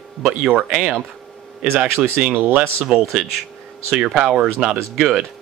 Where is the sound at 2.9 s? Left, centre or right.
Centre.